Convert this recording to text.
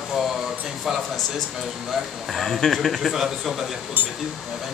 Quem fala francês para ajudar, quem não fala. Je ferai attention à ne pas dire trop de bêtises. Vai.